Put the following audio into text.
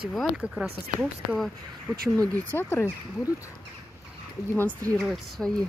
Фестиваль как раз Островского. Очень многие театры будут демонстрировать свои.